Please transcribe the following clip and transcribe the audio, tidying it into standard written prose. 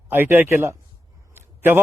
ITI केला. तेव्हा.